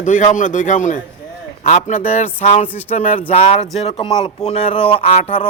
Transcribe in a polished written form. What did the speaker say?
দুই খামনে, দুই খামনে। আপনাদের সাউন্ড সিস্টেমের যার যেরকম মাল 15, 18।